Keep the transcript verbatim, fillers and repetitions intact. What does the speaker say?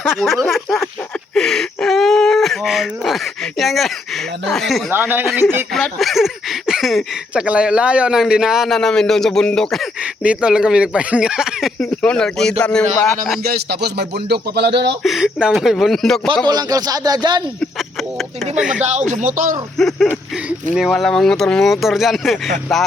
Ulo. Yan guys. Wala na yung cake, Brad. Sa kalayo-layo ng dinaanan namin doon sa bundok. Dito lang kami nagpahinga. Doon nakita na yung bahay. Bundok namin guys. Tapos may bundok pa pala doon, oh. Na may bundok. Ba't walang kalsada dyan? Oh, hindi man madaog sa motor. Hindi wala mang motor-motor dyan.